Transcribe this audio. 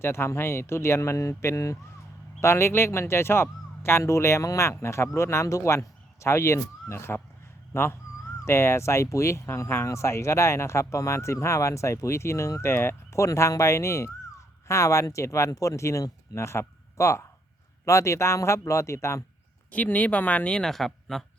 จะทำให้ทุเรียนมันเป็น ตอนเล็กๆ มันจะชอบการดูแลมากๆนะครับรดน้ำทุกวันเช้าเย็นนะครับ เนาะแต่ใส่ปุ๋ยห่างๆใส่ก็ได้นะครับ ประมาณ 15 วันใส่ปุ๋ยทีนึง แต่พ่นทางใบนี่ 5 วัน 7 วันพ่นทีนึงนะครับ ก็ รอติดตามครับ รอติดตามคลิปนี้ประมาณนี้นะครับเนาะ